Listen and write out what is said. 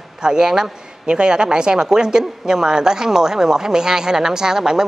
Thời gian lắm. Nhiều khi là các bạn xem là cuối tháng 9 nhưng mà tới tháng 10, tháng 11, tháng 12 hay là năm sau các bạn mới.